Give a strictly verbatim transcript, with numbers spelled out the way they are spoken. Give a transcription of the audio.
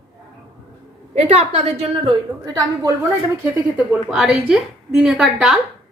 এটা আপনাদের জন্য রইলো, এটা আমি বলবো না, এটা আমি খেতে খেতে বলবো। আর এই যে দিনেকার ডাল।